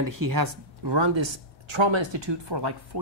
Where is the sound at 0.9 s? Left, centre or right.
Right.